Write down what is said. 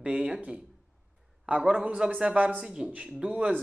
Bem aqui. Agora vamos observar o seguinte, duas